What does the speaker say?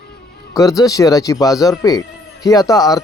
कर्जत शहराची बाजारपेठ ही आता.